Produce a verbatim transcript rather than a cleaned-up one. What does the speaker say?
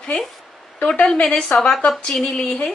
है। टोटल मैंने सवा कप चीनी ली है।